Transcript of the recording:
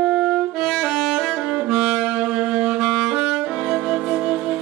(no speech)